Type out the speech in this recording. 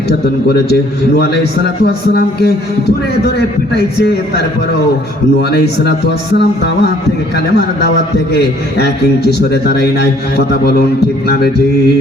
নির্যাতন করেছে, নূহ আলাইহিস সালাতু ওয়াস সালামকে ধরে ধরে পিটাইছে। তারপরেও নূহ আলাইহিস সালাতু ওয়াস সালাম দাওয়াত থেকে, কালেমার দাওয়াত থেকে এক ইঞ্চি সরে দাঁড়াই নাই। কথা বলুন ঠিক না বেঠিক?